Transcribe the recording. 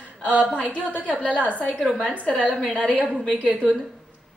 माहिती होतं की आपल्याला असा एक रोमॅन्स करायला मिळणार आहे या भूमिकेतून?